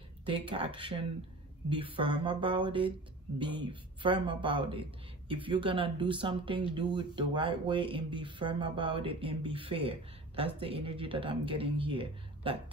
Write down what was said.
Take action, be firm about it, be firm about it. If you're gonna do something, do it the right way and be firm about it and be fair. That's the energy that I'm getting here. Like,